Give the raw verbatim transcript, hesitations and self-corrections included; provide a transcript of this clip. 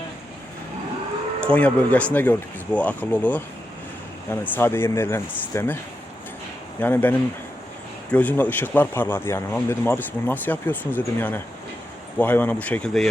Konya bölgesinde gördük biz bu akıllı oluğu. Yani sade yem verilen sistemi. Yani benim gözümde ışıklar parladı yani. Lan dedim abi siz bunu nasıl yapıyorsunuz dedim yani. Bu hayvana bu şekilde yem.